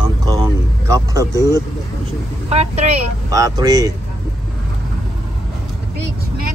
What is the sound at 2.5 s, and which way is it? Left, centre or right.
Speech, right.